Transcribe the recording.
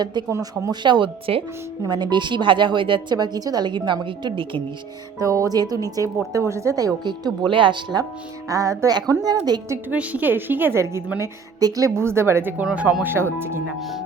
কোনো সমস্যা হচ্ছে, মানে বেশি ভাজা হয়ে যাচ্ছে বা কিছু, তাহলে কিন্তু আমাকে একটু ডেকে নিস। তো ও যেহেতু নিচে পড়তে বসেছে তাই ওকে একটু বলে আসলাম। তো এখন যেন একটু একটু করে শিখেছে আর কি, মানে দেখলে বুঝতে পারে যে কোনো সমস্যা হচ্ছে কি না।